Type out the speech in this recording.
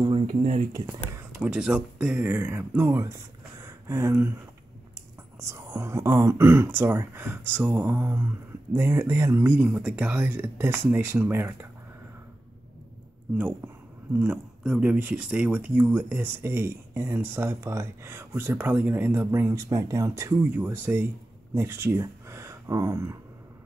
Over in Connecticut, which is up there, up north. And so, sorry. So, they had a meeting with the guys at Destination America. No, no. WWE should stay with USA and Sci-Fi, which they're probably going to end up bringing SmackDown to USA next year.